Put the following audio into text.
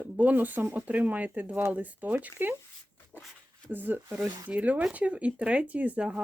Бонусом отримаєте два листочки з розділювачів і третій.